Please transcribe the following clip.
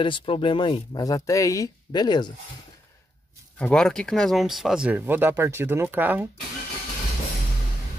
Esse problema aí. Mas até aí, beleza. Agora o que que nós vamos fazer? Vou dar partida no carro.